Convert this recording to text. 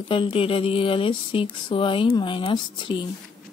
Equal to এটা দিকে গেলে 6y minus 3।